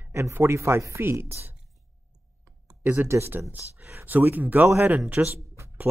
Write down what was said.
And 45 feet is a distance. So we can go ahead and just plug